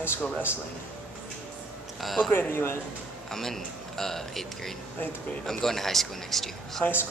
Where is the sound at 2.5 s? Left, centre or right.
Left.